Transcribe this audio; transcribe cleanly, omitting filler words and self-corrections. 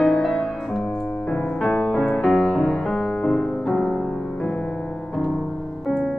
(no speech)